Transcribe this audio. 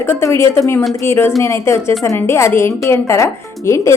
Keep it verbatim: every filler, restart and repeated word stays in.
కొత్త వీడియోతో మీ ముందుకు ఈ రోజు నేనైతే వచ్చేసానండి. అది ఏంటి అంటారా? ఏంటి?